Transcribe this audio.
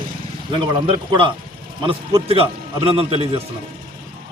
నిజంగా వాళ్ళందరికీ కూడా మనస్ఫూర్తిగా అభినందనలు తెలియజేస్తున్నాను.